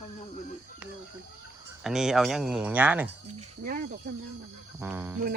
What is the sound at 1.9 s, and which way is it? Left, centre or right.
Speech, centre.